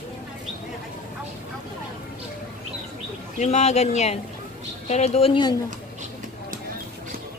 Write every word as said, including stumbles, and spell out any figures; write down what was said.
Yung mga ganyan. Pero doon yun.